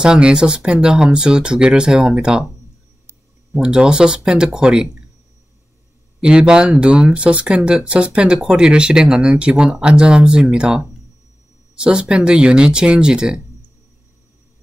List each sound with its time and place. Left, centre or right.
0.0 s speech: centre
3.5 s speech: centre
6.2 s speech: centre